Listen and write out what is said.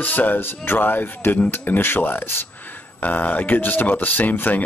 It says drive didn't initialize. I get just about the same thing.